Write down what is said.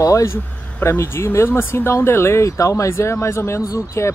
Relógio para medir, mesmo assim dá um delay e tal, mas é mais ou menos o que é.